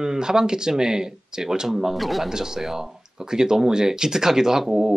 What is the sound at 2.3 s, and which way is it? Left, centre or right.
Speech, centre.